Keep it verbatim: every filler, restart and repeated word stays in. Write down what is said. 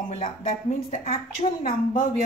That means the actual number we are